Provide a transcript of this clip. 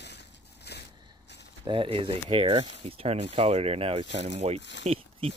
That is a hare. He's turning color there now. He's turning white. He's